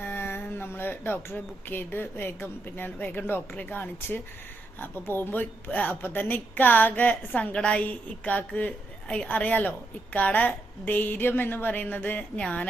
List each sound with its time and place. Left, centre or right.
0.0 s a woman's voice: left